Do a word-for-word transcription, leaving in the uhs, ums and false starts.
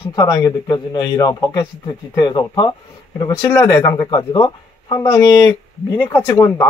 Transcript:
차라는 게 느껴지는 이런 버킷 시트 디테일에서부터 그리고 실내 내장재까지도 상당히 미니카치고는.